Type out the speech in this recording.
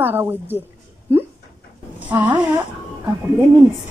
Abawejjere. Aa, kankubire minisita.